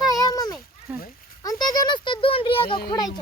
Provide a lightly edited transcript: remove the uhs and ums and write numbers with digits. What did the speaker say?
या मम्मी, आणि त्याच्या नुसते दोन रिया खोडायच्या.